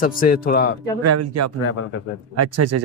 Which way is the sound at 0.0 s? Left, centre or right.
Centre.